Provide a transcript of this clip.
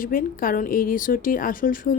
আসবেন, কারণ এই রিসোর্টটির আসল।